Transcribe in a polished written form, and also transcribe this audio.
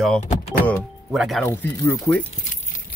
Y'all, what I got on feet real quick.